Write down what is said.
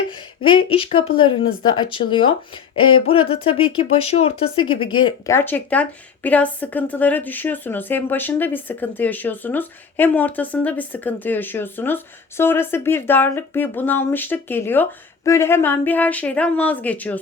Ve iş kapılarınız da açılıyor. Burada tabii ki başı ortası gibi gerçekten biraz sıkıntılara düşüyorsunuz. Hem başında bir sıkıntı yaşıyorsunuz, hem ortasında bir sıkıntı yaşıyorsunuz. Sonrası bir darlık, bir bunalmışlık geliyor. Böyle hemen bir her şeyden vazgeçiyorsunuz.